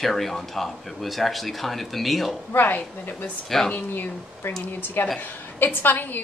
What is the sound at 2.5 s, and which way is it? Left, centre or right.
Speech, left.